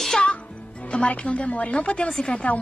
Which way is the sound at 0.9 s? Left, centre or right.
Left.